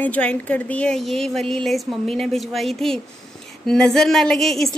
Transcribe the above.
Joint कर दी है। ये वाली लेस मम्मी ने भिजवाई थी, नज़र ना लगे। इस।